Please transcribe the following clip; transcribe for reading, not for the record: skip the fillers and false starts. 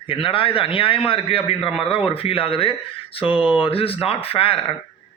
என்னடா இது அநியாயமாக இருக்குது அப்படின்ற மாதிரி தான் ஒரு ஃபீல் ஆகுது. So this is not fair.